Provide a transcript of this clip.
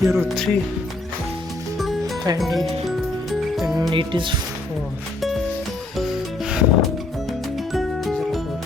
03 and it is 4 04.